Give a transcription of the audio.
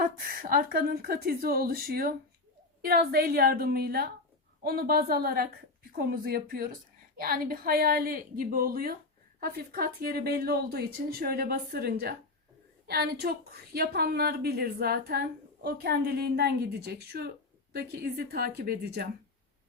Arkanın kat izi oluşuyor. Biraz da el yardımıyla onu baz alarak pikomuzu yapıyoruz. Yani bir hayali gibi oluyor. Hafif kat yeri belli olduğu için şöyle bastırınca, yani çok yapanlar bilir zaten. O kendiliğinden gidecek. Şuradaki izi takip edeceğim.